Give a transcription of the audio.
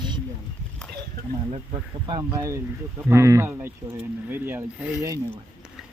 આમાં લગભગ કપામાં વાવેલી છે, કપા ઉપાડ નાખ્યો છે અને વરિયાળી થઈ જાય ને.